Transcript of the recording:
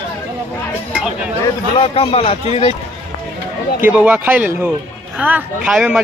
ए तो ब्लॉक कम वाला चीनी दे के बउआ खाई लेल हो? हाँ। खाए में।